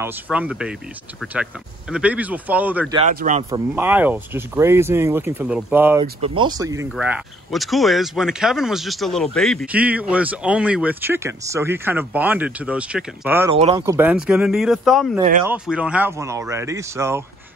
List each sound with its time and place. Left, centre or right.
0.0 s speech: centre
3.0 s speech: right
3.4 s speech: centre